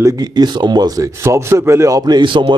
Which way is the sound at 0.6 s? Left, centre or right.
Right.